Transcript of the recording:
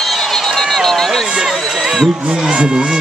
Oh, he didn't get the Big gain to the